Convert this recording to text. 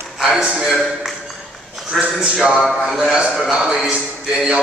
Patty Smith, Kristen Scott, and last but not least, Danielle.